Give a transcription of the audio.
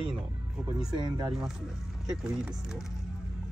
いいの、ここ2000円でありますね。結構いいですよ。